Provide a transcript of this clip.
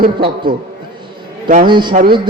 প্রাপ্য। তা আমি সার্বিক।